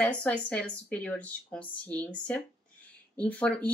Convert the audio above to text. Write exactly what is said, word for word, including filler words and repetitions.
Acesso a esferas superiores de consciência e